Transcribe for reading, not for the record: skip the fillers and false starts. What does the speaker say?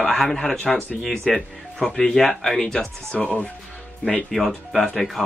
I haven't had a chance to use it properly yet, only just to sort of make the odd birthday card.